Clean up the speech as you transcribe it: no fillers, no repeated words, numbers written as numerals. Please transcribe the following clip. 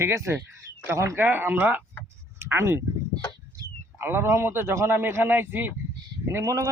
ঠিক আছে? তখনকার আমি আল্লাহর রহমতে যখন আমি এখানে আইছি, মনে।